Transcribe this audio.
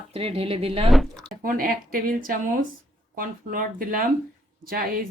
পাত্রে ঢেলে দিলাম। এখন 1 টেবিল চামচ কর্নফ্লাওয়ার দিলাম, যা এই।